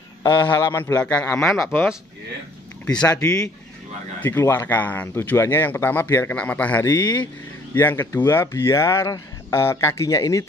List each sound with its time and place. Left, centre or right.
0.2 s a man's voice: left
0.5 s speech: left
1.3 s speech: centre
3.1 s a man's voice: left
4.2 s speech: left
6.3 s speech: centre
6.8 s speech: left
7.7 s speech: left